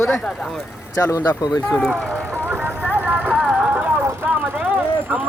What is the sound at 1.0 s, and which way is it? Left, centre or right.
Speech, left.